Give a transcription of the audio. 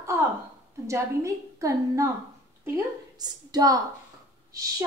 आ, Punjabi में कन्ना। Clear? It's dark.